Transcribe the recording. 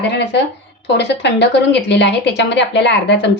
साधारण असं थोडंसं थंड करून घेतलेलं आहे. त्याच्यामध्ये आपल्याला अर्धा चमचा.